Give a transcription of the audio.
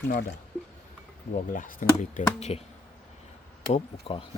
Keno doh. Duo gelah setengoh liter. Okey. Pup, buko.